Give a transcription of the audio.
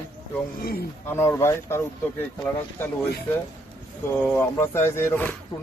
এবং আনোয়ার ভাই, তার উদ্যোগে এই খেলাটা চালু হয়েছে। তো আমরা চাই যে এরকম।